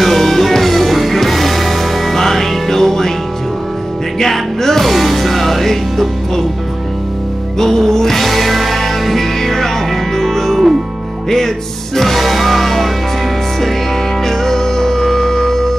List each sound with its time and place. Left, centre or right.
0.0 s music: centre
2.1 s music: centre
4.2 s music: centre
7.5 s music: centre
8.2 s music: centre
14.2 s music: centre